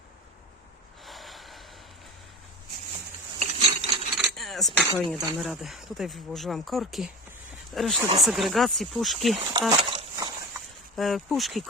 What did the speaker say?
Spokojnie damy radę. Tutaj włożyłam korki. Resztę do segregacji, puszki, tak. Puszki,